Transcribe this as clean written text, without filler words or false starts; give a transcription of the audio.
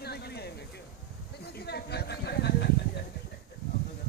करने के लिए आए हुए क्या?